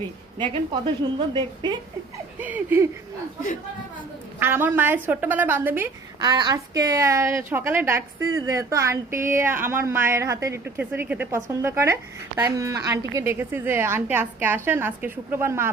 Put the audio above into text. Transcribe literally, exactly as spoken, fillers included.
দেখেন কত সুন্দর দেখতে। আর আমার মায়ের ছোট্টবেলার বান্ধবী। আর আজকে সকালে ডাকছি, যেহেতু আন্টি আমার মায়ের হাতের একটু খিচুড়ি খেতে পছন্দ করে, তাই আন্টিকে ডেকেছি যে আন্টি আজকে আসেন, আজকে শুক্রবার মা।